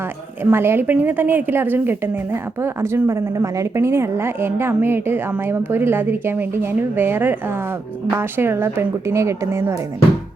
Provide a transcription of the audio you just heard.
മലയാളി പെണ്ണിനെ തന്നെ ആയിരിക്കില്ല അർജുൻ കെട്ടുന്നതെന്ന്. അപ്പോൾ അർജുൻ പറയുന്നുണ്ട്, മലയാളി പെണ്ണിനെ അല്ല, എന്റെ അമ്മയായിട്ട് അമ്മായിയമ്മ പോരില്ലാതിരിക്കാൻ വേണ്ടി ഞാൻ വേറെ ഭാഷയുള്ള പെൺകുട്ടീനെ കെട്ടുന്നതെന്ന് പറയുന്നുണ്ട്.